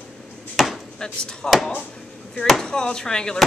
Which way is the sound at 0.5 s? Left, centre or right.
Centre.